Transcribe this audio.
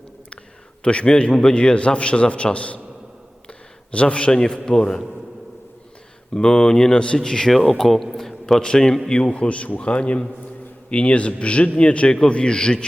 To śmierć mu będzie zawsze zawczasu, zawsze nie w porę, bo nie nasyci się oko patrzeniem i ucho słuchaniem i nie zbrzydnie człowiekowi życie.